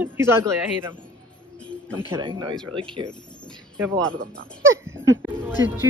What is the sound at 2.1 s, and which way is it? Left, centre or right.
Speech, centre.